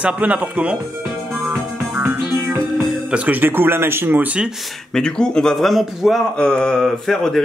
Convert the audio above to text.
C'est un peu n'importe comment, parce que je découvre la machine moi aussi, mais du coup on va vraiment pouvoir faire des